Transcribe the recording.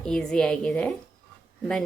ಈಸಿಯಾಗಿದೆ. ಬನ್ನಿ.